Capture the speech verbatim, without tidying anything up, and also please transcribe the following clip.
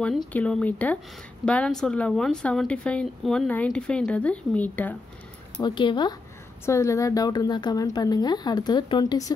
One kilometre. Balance உள்ள one seventy five one ninety ஃபைவ்ன்றது metre. ஓகேவா? So இதில் ஏதாவது டவுட் இருந்தால் கமெண்ட் பண்ணுங்கள். அடுத்தது டுவெண்ட்டி சிக்ஸ்.